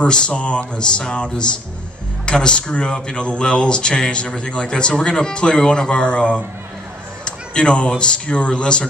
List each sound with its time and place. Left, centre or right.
0.0 s speech: left
7.2 s a sound: left
8.0 s speech: left